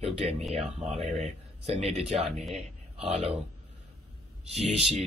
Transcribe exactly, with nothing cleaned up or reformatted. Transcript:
လုပ်တဲ့နေရာမှာလည်းပဲ စနစ်တကျနဲ့ အားလုံးရေရှည်။